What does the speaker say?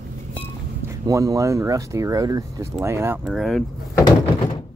One lone rusty rotor just laying out in the road.